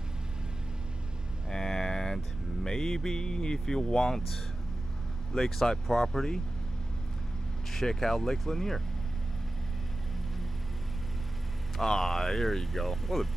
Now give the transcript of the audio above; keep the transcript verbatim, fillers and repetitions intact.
And maybe if you want lakeside property, check out Lake Lanier. Ah, here you go. What a